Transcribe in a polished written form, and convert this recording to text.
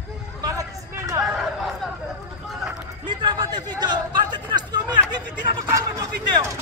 Μαλακισμένα! Μην τραβάτε βίντεο, πάρτε την αστυνομία, τι να το κάνουμε το βίντεο!